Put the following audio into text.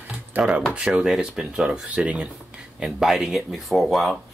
Thought I would show that. It's been sort of sitting and biting at me for a while.